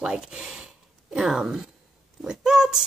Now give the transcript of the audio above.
Like with that.